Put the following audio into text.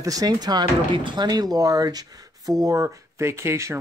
At the same time, it'll be plenty large for vacation.